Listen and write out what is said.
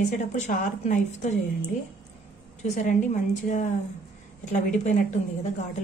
చేసేటప్పుడు షార్ప్ నైఫ్తో చేయండి. చూసారండి, మంచిగా ఇట్లా విడిపోయినట్టుంది కదా ఘాటులు.